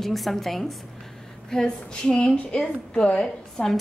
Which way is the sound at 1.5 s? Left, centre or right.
Centre.